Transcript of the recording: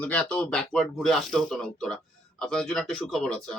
এত ব্যাকওয়ার্ড ঘুরে আসতে হতো না উত্তরা। আপনাদের জন্য একটা সুখবর আছে।